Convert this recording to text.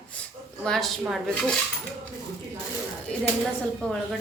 Wash ಮಾಡಬೇಕು. ಇದೆಲ್ಲ ಸ್ವಲ್ಪ ಒಳಗಡೆ.